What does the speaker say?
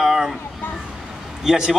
Я сегодня.